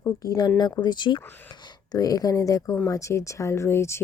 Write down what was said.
কী রান্না করেছি। তো এখানে দেখো মাছের ঝাল রয়েছে।